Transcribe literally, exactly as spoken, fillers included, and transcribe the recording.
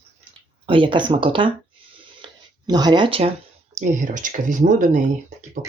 Ой, яка смакота. Ну, гаряча. І огірочка візьму до неї. Такі.